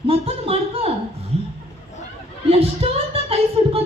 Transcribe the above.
ಮತ್ತೊಂದು ಮಾಡ್ಕೋ. ಎಷ್ಟೋ ಅಂತ ಕೈ ಸುಟ್ಕೊ.